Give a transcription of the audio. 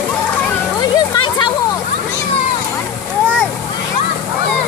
We'll use my towel.